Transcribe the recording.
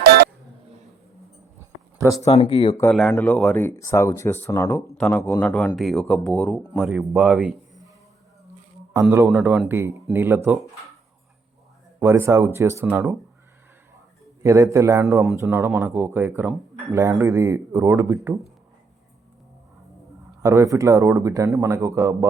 ప్రస్తుతానికి ఈ యొక్క ల్యాండ్లో వరి సాగు చేస్తున్నాడు. తనకు ఉన్నటువంటి ఒక బోరు మరియు బావి, అందులో ఉన్నటువంటి నీళ్లతో వరి సాగు చేస్తున్నాడు. ఏదైతే ల్యాండ్ అమ్ముతున్నాడో మనకు ఒక ఎకరం ల్యాండ్. ఇది రోడ్డు బిట్టు, 60 ఫీట్ల రోడ్డు బిట్టు అండి. మనకు ఒక.